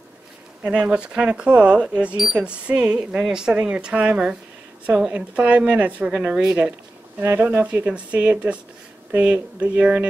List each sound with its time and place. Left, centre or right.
0.7 s speech: centre
7.2 s speech: right